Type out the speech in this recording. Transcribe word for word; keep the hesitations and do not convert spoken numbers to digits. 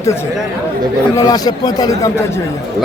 আমরা লাস্টে পঁয়তাল্লিশ দাম চাইছি ভাইয়া।